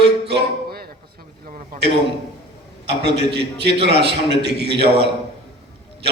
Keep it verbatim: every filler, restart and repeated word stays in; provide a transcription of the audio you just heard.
ঐক্য এবং আপনাদের যে চেতনা সামনের দিকে এগিয়ে যাওয়ার।